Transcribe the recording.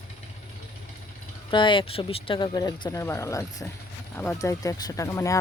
প্রায় 120 টাকা করে একজনের ভাড়া লাগছে, আবার যাইতে 100 টাকা, মানে।